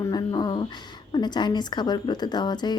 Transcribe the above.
অন্যান্য মানে চাইনিজ খাবারগুলোতে দেওয়া যায়।